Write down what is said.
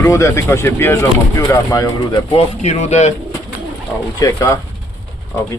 Rude tylko się pierzą o piórach, mają rude płowki rude. O, ucieka. O,